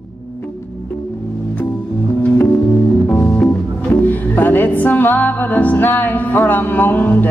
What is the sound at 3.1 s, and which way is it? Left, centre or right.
Music, left.